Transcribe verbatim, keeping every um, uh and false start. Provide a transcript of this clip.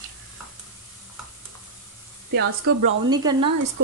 प्याज को ब्राउन नहीं करना, इसको।